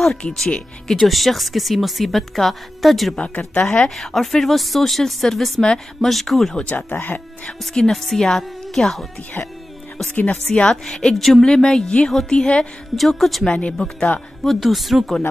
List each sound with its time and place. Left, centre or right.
0.0 s speech: centre
3.2 s speech: centre
6.5 s speech: left
7.4 s speech: centre
10.1 s speech: left
10.5 s speech: centre
12.9 s speech: centre
13.5 s speech: centre
14.4 s speech: centre